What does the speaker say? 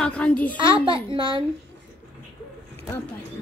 Apat man. Apat.